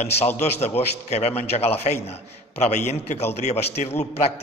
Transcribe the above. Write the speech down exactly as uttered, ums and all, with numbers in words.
D'ençà el dos d'agost que vam engegar la feina, preveient que caldria bastir-lo pràcticament.